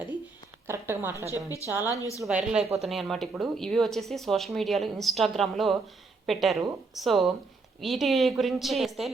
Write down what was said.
అది కరెక్ట్గా మాట్లాడతాం చెప్పి చాలా న్యూస్లు వైరల్ అయిపోతున్నాయి అనమాట. ఇప్పుడు ఇవి వచ్చేసి సోషల్ మీడియాలో, ఇన్స్టాగ్రామ్లో పెట్టారు. సో వీటి గురించి చేస్తే.